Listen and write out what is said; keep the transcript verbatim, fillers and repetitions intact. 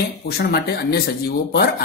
પોષણ માટે અન્ય સજીવો પર.